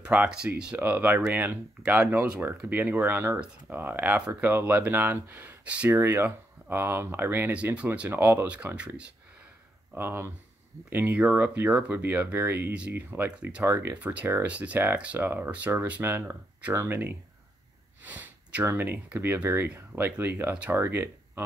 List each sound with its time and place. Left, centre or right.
0.0 s speech: centre
0.7 s speech: right
7.5 s speech: centre
9.9 s speech: right
13.7 s speech: right
13.9 s speech: centre